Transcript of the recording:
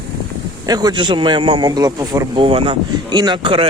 Я хочу, щоб моя мама була пофарбована і на.